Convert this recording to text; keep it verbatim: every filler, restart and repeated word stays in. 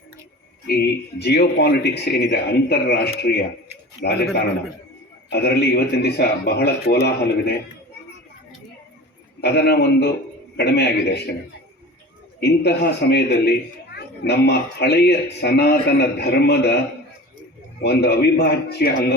ಈ ಜಿಯೋ ಪಾಲಿಟಿಕ್ಸ್ ಏನಿದೆ, ಅಂತಾರಾಷ್ಟ್ರೀಯ ರಾಜಕಾರಣ, ಅದರಲ್ಲಿ ಇವತ್ತಿನ ದಿವಸ ಬಹಳ ಕೋಲಾಹಲವಿದೆ. ಕದನ ಒಂದು ಕಡಿಮೆ ಆಗಿದೆ ಅಷ್ಟೇ. ಇಂತಹ ಸಮಯದಲ್ಲಿ ನಮ್ಮ ಹಳೆಯ ಸನಾತನ ಧರ್ಮದ ಒಂದು ಅವಿಭಾಜ್ಯ ಅಂಗ.